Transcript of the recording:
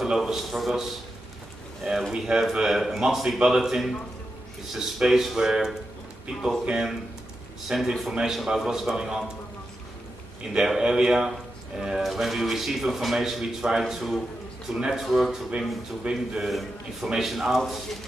Local Struggles. We have a monthly bulletin. It's a space where people can send information about what's going on in their area. When we receive information, we try to network, to bring the information out.